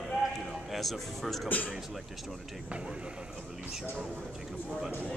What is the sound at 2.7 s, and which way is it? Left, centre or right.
Speech, right.